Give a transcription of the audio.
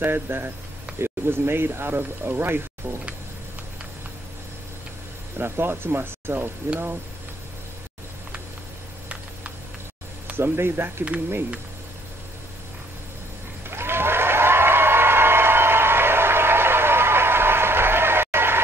said that it was made out of a rifle. And I thought to myself, you know, someday that could be me.